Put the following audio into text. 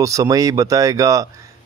समय ही बताएगा।